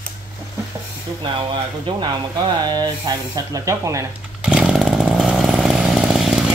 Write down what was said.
Chút nào cô chú nào mà có xài bình xịt là chốt con này nè.